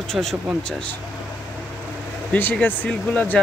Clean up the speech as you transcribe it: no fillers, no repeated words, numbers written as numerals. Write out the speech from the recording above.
650। Rishika সিল্কগুলো।